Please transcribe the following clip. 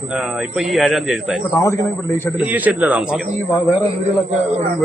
ഇപ്പൊ ഈ 7-ാം തീയതി എഴുത്തായിരുന്നു. താമസിക്കുന്നത് ഇവിടെ ഈ ഷെഡിൽ? ഈ ഷെഡിലാണ് താമസിക്കുന്നത്. വേറെ വീടുകളൊക്കെ?